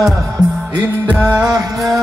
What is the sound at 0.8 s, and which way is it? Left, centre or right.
Music, right.